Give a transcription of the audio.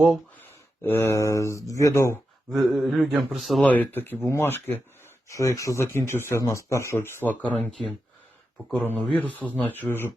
Видав, людям присилають такі бумажки, що якщо закінчився в нас 1 числа карантин по коронавірусу, значить, ви вже.